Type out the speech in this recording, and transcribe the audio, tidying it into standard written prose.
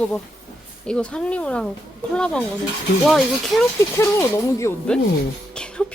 이거 봐. 이거 산리오랑 콜라보한 거네. 와, 이거 케로피 케로로 너무 귀여운데? 오.